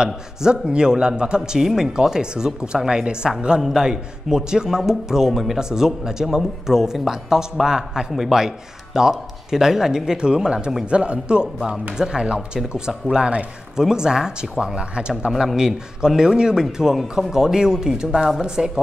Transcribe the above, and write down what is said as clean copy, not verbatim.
Rất nhiều lần, và thậm chí mình có thể sử dụng cục sạc này để sạc gần đầy một chiếc MacBook Pro mà mình đang sử dụng là chiếc MacBook Pro phiên bản Touch 3 2017. Đó, thì đấy là những cái thứ mà làm cho mình rất là ấn tượng và mình rất hài lòng trên cái cục sạc Kuula này với mức giá chỉ khoảng là 285.000. Còn nếu như bình thường không có deal thì chúng ta vẫn sẽ có.